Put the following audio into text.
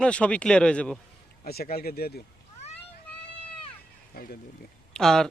সবই ক্লিয়ার হয়ে যাব। আচ্ছা, কালকে দিয়ে দিও, কালকে দিয়ে দিও। আর।